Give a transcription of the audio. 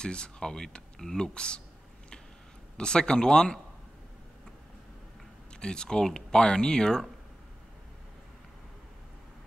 This is how it looks. The second one, it's called Pioneer.